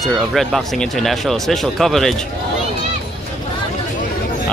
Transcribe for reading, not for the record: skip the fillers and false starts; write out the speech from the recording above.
Of Red Boxing International special coverage.